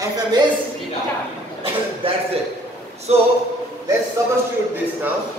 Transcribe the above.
FM is beta. That's it. So let's substitute this now.